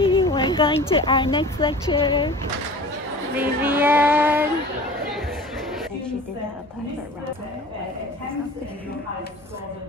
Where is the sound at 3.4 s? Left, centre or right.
Centre.